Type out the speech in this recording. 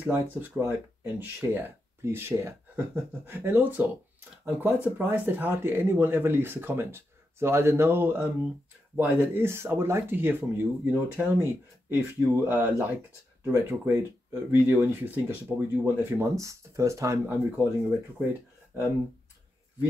Like, subscribe, and share. Please share. And also, I'm quite surprised that hardly anyone ever leaves a comment. So I don't know why that is. I would like to hear from you. You know, tell me if you liked the retrograde video and if you think I should probably do one every month. The first time I'm recording a retrograde video.